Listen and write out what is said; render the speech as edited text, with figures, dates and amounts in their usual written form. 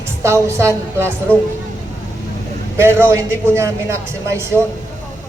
6,000 classroom. Pero hindi po niya minaximize yun.